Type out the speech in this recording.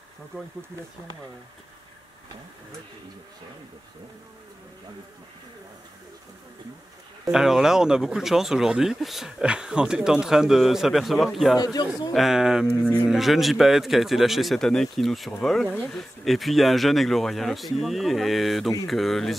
C'est encore une population. Alors là, on a beaucoup de chance aujourd'hui. On est en train de s'apercevoir qu'il y a un jeune gypaète qui a été lâché cette année qui nous survole. Et puis il y a un jeune aigle royal aussi. Et donc les